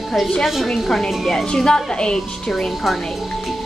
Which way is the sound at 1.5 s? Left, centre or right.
Centre.